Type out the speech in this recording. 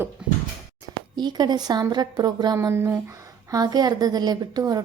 ಈ ಕಡೆ ಸಾಮ್ರಾಟ್ ಪ್ರೋಗ್ರಾಮನ್ನು ಹಾಗೆ ಅರ್ಧದಲ್ಲೇ ಬಿಟ್ಟು.